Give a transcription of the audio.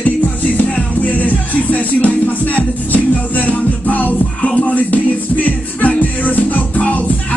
Because she's down with it. She says she likes my status. She knows that I'm the boss. The money's being spent like there is no cost.